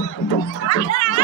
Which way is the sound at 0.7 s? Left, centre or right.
Left.